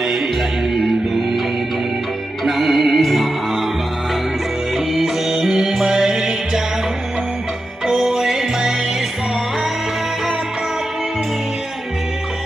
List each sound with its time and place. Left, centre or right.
0.7 s music: centre
2.4 s music: centre
5.0 s music: centre
7.8 s music: centre